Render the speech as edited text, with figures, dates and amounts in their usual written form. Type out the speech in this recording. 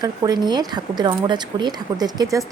করে নিয়ে ঠাকুরদের অঙ্গরাজ করিয়ে ঠাকুরদেরকে জাস্ট।